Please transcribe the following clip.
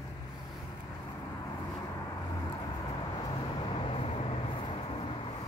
(no speech)